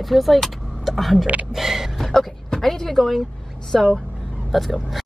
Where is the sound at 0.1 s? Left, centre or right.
Centre.